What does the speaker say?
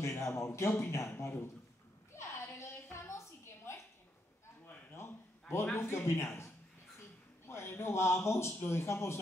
Del amor. ¿Qué opinás, Maru? Claro, lo dejamos y que muestre. Bueno, vos, Luz, ¿qué opinás? Sí. Bueno, vamos, lo dejamos.